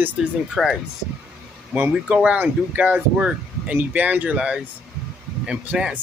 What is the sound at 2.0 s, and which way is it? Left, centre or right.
A man's voice, centre.